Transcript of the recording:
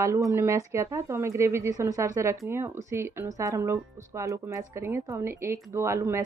आलू हमने मैश किया था, तो हमें ग्रेवी जिस अनुसार से रखनी है उसी अनुसार हम लोग उसको आलू को मैश करेंगे। तो हमने 1-2 आलू मैश।